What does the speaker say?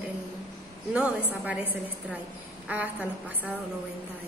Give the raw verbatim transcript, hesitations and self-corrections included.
El, no desaparece el strike hasta los pasados noventa días.